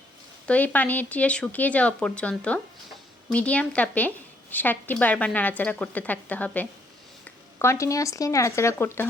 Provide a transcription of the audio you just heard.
তো এই পানিটি শুকিয়ে যাওয়া পর্যন্ত মিডিয়াম তাপে শাকটি বারবার নাড়াচাড়া করতে থাকতে হবে। কন্টিনিউয়াসলি নাড়াচাড়া করতে।